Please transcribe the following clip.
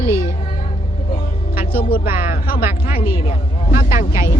หลี คันสมมุติว่าเฮามักทางนี้เนี่ย เฮาตั้งใจ